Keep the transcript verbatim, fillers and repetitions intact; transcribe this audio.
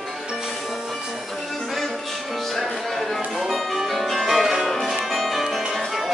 Elementos sempre era bom.